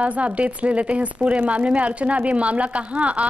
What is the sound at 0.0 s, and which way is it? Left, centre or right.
A woman's voice, right.